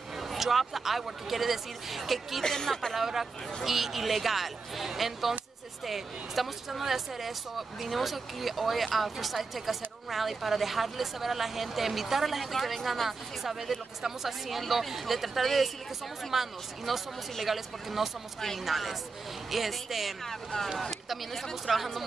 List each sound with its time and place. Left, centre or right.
0.2 s speech: centre
2.4 s speech: centre
3.6 s speech: centre
20.2 s speech: centre
20.9 s speech: centre